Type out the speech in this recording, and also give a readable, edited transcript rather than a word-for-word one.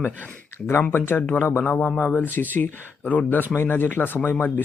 ગ્રામ પંચાયત દ્વારા બનાવવામાં આવેલ સીસી રોડ 10 મહિના જેટલા સમયમાં જ.